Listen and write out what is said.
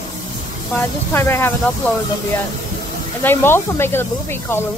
But at this time I haven't uploaded them yet. And I'm also making a movie called